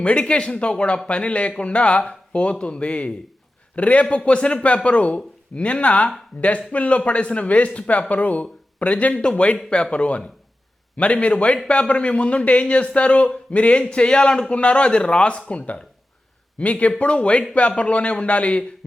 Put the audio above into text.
మెడికేషన్తో కూడా పని లేకుండా పోతుంది. రేపు క్వశ్చన్ పేపరు, నిన్న డస్ట్బిన్లో పడేసిన waste paper present white paper అని. మరి మీరు వైట్ పేపర్ మీ ముందుంటే ఏం చేస్తారు? మీరు ఏం చేయాలనుకున్నారో అది రాసుకుంటారు. మీకు ఎప్పుడు వైట్ పేపర్లోనే ఉండాలి.